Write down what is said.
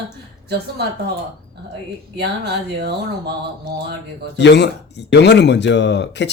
저스마트하고 영어는 아직 영어는 뭐 알고 영어를 먼저 캐치.